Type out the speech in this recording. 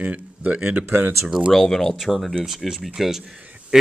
the independence of irrelevant alternatives is because